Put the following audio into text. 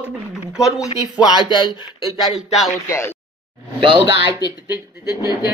Weekly Friday is that is Saturday. So guys, this.